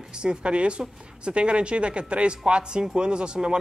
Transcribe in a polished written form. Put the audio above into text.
O que significaria isso? Você tem garantia daqui a 3, 4, 5 anos a sua memória